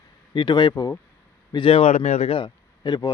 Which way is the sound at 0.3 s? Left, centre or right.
Left.